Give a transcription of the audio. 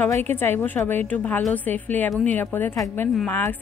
সবাইকে চাইবো সবাই একটু ভালো, সেফলি এবং নিরাপদে থাকবেন। মাস্ক।